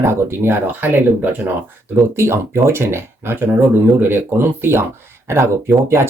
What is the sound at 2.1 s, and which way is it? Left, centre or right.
Speech, right.